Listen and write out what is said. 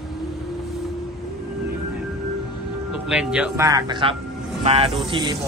ลูกเล่นเยอะมากนะครับ มาดูที่รีโม